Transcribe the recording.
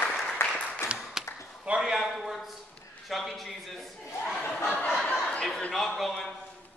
Party afterwards, Chuck E. Cheese's. If you're not going,